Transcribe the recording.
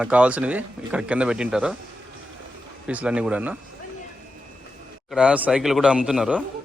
నాకు కావాల్సినవి ఇక్కడ కింద పెట్టింటారు పీసులన్నీ కూడాను. ఇక్కడ సైకిల్ కూడా అమ్ముతున్నారు.